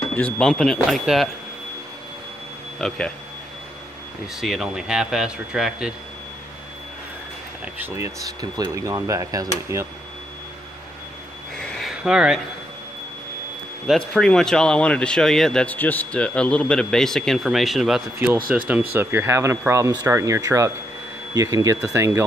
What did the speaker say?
Just bumping it like that. Okay. You see it only half-ass retracted. Actually, it's completely gone back, hasn't it? Yep. All right. That's pretty much all I wanted to show you. That's just a little bit of basic information about the fuel system. So if you're having a problem starting your truck, you can get the thing going.